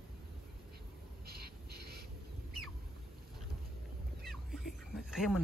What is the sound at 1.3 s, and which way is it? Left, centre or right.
Owl, right.